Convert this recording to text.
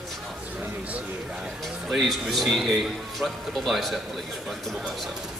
Ladies, can we see a front double bicep, please? Front double bicep.